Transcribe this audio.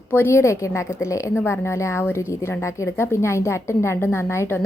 പൊരിയുടെയൊക്കെ ഉണ്ടാക്കത്തില്ലേ എന്ന് പറഞ്ഞ പോലെ ആ ഒരു രീതിയിൽ ഉണ്ടാക്കിയെടുക്കുക. പിന്നെ അതിന്റെ അറ്റം രണ്ടും നന്നായിട്ടൊന്ന്